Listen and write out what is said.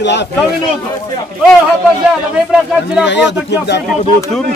Só um minuto. Ô, rapaziada, vem pra cá tirar foto aqui, ó. Do YouTube.